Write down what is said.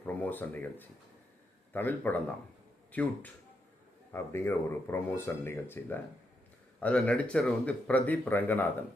Promotion நிகழ்ச்சி, தமிழ் படம் தான், டியூட் அப்படிங்கிற ஒரு ப்ரொமோஷன் நிகழ்ச்சியில் அதில் நடித்தவர் வந்து பிரதீப் ரங்கநாதன்.